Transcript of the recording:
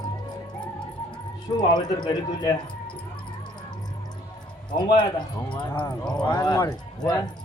શું વાવેતર કર્યું તું લ્યા? ઘઉં વાયા હતા? હા, હે?